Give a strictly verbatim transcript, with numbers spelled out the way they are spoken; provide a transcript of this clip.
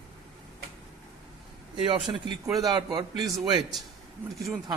এই অপশানে ক্লিক করে দেওয়ার পর প্লিজ ওয়েট, মানে কিছুক্ষণ থাম।